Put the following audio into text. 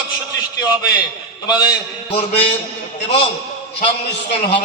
সৃষ্টি হবে, তোমাদের করবে এবং সংমিশ্রণ হবে।